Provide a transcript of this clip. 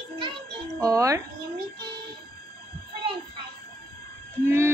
और।